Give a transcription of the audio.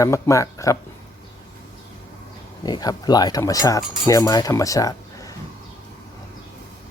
มากๆครับ นี่ครับลายธรรมชาติ เนื้อไม้ธรรมชาติ